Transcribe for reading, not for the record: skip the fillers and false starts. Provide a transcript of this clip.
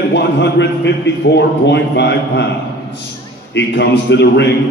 154.5 pounds. He comes to the ring.